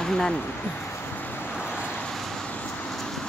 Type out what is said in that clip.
ນັ້ນ.